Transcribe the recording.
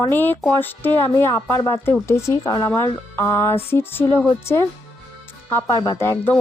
অনেক কষ্টে আমি আপার বার্থে উঠেছি, কারণ আমার সিট ছিল হচ্ছে আপার বার্থে, একদম।